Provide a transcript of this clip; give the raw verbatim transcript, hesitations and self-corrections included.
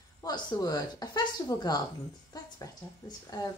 What's the word? A festival garden. That's better. This uh,